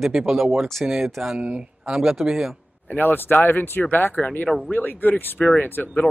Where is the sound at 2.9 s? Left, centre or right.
Left.